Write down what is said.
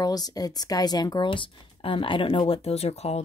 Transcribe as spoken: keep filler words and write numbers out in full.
It's guys and girls. Um, I don't know what those are called.